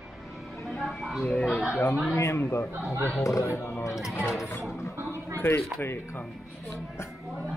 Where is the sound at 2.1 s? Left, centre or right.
Left.